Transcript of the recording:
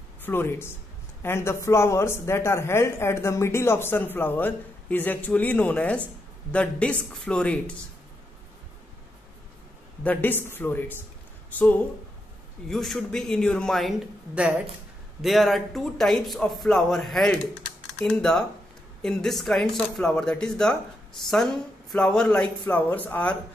Florets. And the flowers that are held at the middle of sunflower is actually known as the disc florets. The disc florets. So you should be in your mind that there are two types of flower held in this kinds of flower, that is the sunflower like flowers are